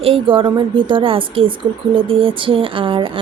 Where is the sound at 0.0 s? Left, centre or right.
Right.